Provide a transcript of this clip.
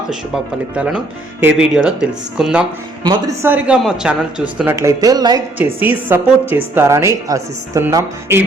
అశుభ ఫలితాలను ఈ వీడియోలో తెలుసుకుందాం. మొదటిసారిగా మా ఛానల్ చూస్తున్నట్లయితే లైక్ చేసి సపోర్ట్ చేస్తారని ఆశిస్తున్నాం. ఈ